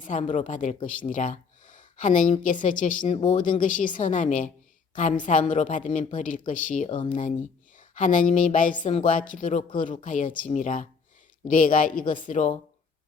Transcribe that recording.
감사함으로 받을 것이니라. 하나님께서 지으신 모든 것이 선함에 감사함으로 받으면 버릴 것이 없나니 하나님의 말씀과 기도로 거룩하여 짐이라. 뇌가 이것으로.